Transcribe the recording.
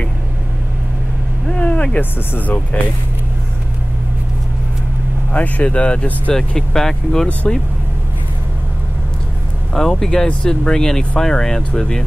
I guess this is okay. I should just kick back and go to sleep. I hope you guys didn't bring any fire ants with you.